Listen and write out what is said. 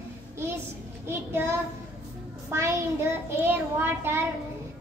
Is it find air, water.